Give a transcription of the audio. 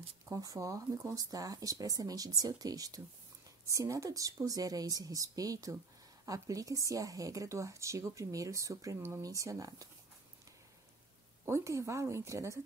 Conforme constar expressamente de seu texto. Se nada dispuser a esse respeito, aplica-se a regra do artigo 1º supramencionado. O intervalo entre a data